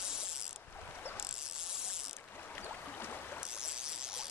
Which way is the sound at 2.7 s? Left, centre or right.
Left.